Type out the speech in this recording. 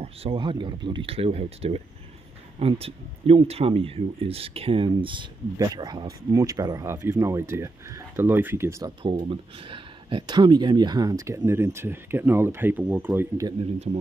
So I hadn't got a bloody clue how to do it. And young Tammy, who is Ken's better half, much better half, you've no idea the life he gives that poor woman. Tammy gave me a hand getting all the paperwork right and getting it into my